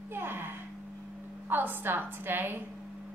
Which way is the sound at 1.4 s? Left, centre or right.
Right.